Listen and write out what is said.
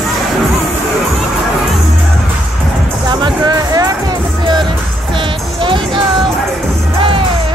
Got my girl Erica in the building, San Diego. Hey.